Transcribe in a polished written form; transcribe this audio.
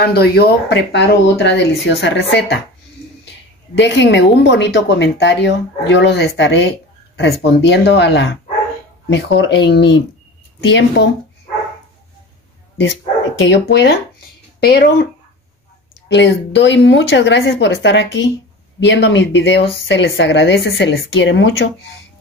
Cuando yo preparo otra deliciosa receta. Déjenme un bonito comentario, yo los estaré respondiendo a la mejor en mi tiempo que yo pueda, pero les doy muchas gracias por estar aquí viendo mis videos, se les agradece, se les quiere mucho.